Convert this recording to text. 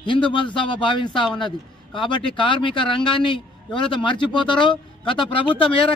హిందూ మహాసభ భావిస్తూ ఉన్నది. కాబట్టి కార్మిక రంగాన్ని ఎవరైతే మర్చిపోతారో గత ప్రభుత్వం ఏ